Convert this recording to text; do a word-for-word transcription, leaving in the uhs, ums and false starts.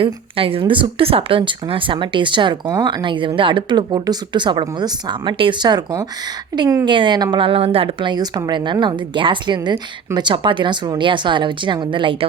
நான் இது வந்து சுட்டு சாப்பிட்டோம்னு வச்சுக்கோங்க, செம்ம டேஸ்ட்டாக இருக்கும். நான் இதை வந்து அடுப்பில் போட்டு சுட்டு சாப்பிடும் போது செம்ம டேஸ்ட்டாக இருக்கும். பட் இங்கே நம்மளால் வந்து அடுப்பெலாம் யூஸ் பண்ண முடியாதனால நான் வந்து கேஸ்லேயே வந்து நம்ம சப்பாத்திலாம் சுடுவோம் இல்லையா, ஸோ அதில் வச்சு நாங்கள் வந்து லைட்டாக.